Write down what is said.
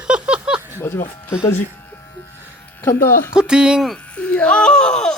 마지막 절단식 간다. 코팅. 이야.